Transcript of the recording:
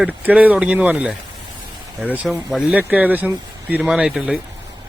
എടുക്കല് തുടങ്ങിയെന്ന് പറഞ്ഞില്ലേ, ഏകദേശം വള്ളിയൊക്കെ ഏകദേശം തീരുമാനമായിട്ടുണ്ട്.